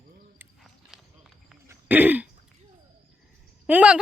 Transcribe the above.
มึงเบิ่ง